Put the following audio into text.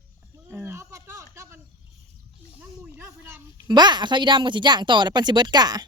มื้ออื่นเอาปลาตอดกับมันนางมุยเด้อไปดำ บ้า เขาอีดำก็สิจ้างต่อแล้วปันสิเบิดกะ